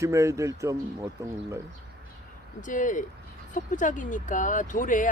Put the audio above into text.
조심해야 될 점 어떤 건가요? 이제 석부작이니까 돌에